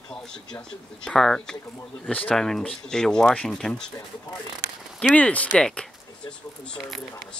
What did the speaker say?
Park, this time in the state of Washington. Give me the stick.